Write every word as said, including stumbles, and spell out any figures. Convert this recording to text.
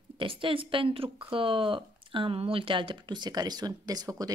Testez pentru că am multe alte produse care sunt desfăcute.